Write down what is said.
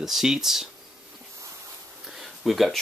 The seats. We've got